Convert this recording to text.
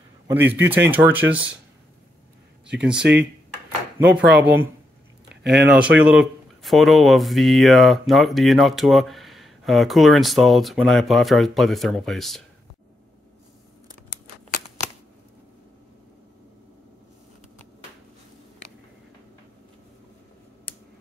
One of these butane torches, as you can see, no problem. And I'll show you a little photo of the Noctua cooler installed when after I apply the thermal paste.